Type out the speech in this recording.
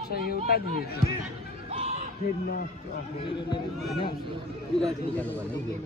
एउटा दिएको फेरि। निकाल्नु पर्ने।